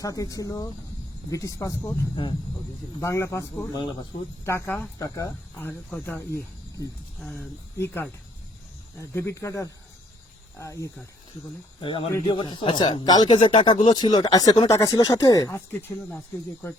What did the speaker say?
সাথে ছিল British passport, Bangla passport, Bangla passport, টাকা, টাকা, আর কয়টা ই card, debit card আর ই কার্ড, কি বলে? এই আমার ভিডিও করতেছো? আচ্ছা, কালকে যে টাকাগুলো ছিল, আজকে কোনো টাকা ছিল সাথে? আজকে ছিল না, আজকে যে কয়েকটা।